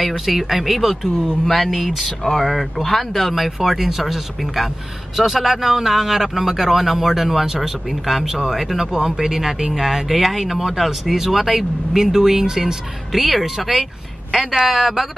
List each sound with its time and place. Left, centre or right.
0.0 s speech: centre
1.4 s speech: centre
3.4 s speech: centre
13.1 s speech: centre